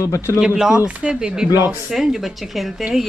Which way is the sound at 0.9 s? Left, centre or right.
Right.